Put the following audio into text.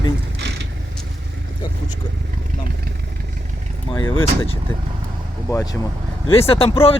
Така кучка нам має вистачити. Побачимо. Дивися, там провід.